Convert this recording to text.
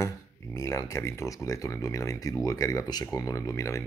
Il Milan che ha vinto lo scudetto nel 2022, che è arrivato secondo nel 2021.